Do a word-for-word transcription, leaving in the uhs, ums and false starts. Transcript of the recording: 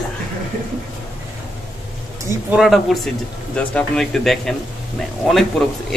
কি পোড়াটা পড়ছে, জাস্ট আপনারা একটু দেখেন, মানে অনেক পোড়া পড়ছে।